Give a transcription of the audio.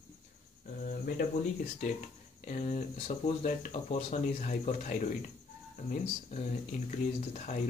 Metabolic state. Suppose that a person is hyperthyroid, means increased